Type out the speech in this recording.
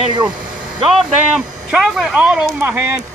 Goddamn chocolate all over my hand.